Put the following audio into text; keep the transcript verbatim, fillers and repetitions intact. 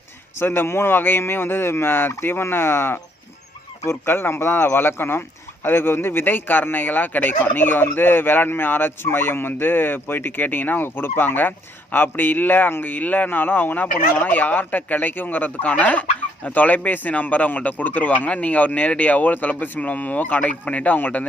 So இந்த மூணு வகையுமே வந்து ம- தீவன பொருட்கள் நம்ம தான் அதை வளர்க்கணும். அதுக்கு வந்து விதை கரணைகளாக கிடைக்கும். நீங்கள் வந்து வேளாண்மை ஆராய்ச்சி மையம் வந்து போயிட்டு கேட்டிங்கன்னா அவங்க கொடுப்பாங்க. அப்படி இல்லை, அங்கே இல்லைனாலும் அவங்க என்ன பண்ணுவாங்கன்னா, யார்கிட்ட கிடைக்குங்கிறதுக்கான தொலைபேசி நம்பரை அவங்கள்ட்ட கொடுத்துருவாங்க. நீங்கள் அவர் நேரடியாகவோ தொலைபேசி மூலமாகவோ கான்டாக்ட் பண்ணிவிட்டு அவங்கள்ட்ட வந்து.